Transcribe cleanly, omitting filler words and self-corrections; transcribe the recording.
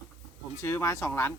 ผมซื้อมา2 ล้าน